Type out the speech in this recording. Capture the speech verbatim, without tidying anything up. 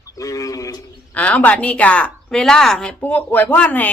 อืม อ้าวบัดนี้กะ เวลาให้ปู่อวยพรให้